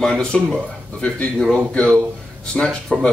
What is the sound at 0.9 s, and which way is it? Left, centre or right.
Speech, left.